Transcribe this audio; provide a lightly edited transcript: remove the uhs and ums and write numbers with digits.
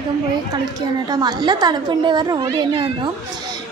പോയി കളിക്കുകയാണ് കേട്ടോ. നല്ല തണുപ്പുണ്ട് പറഞ്ഞ് ഓടി തന്നെ വന്നു.